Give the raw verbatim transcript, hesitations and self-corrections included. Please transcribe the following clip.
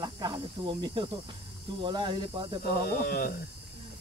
La caja le tuvo miedo. Tuvo la y le te pasó a vos.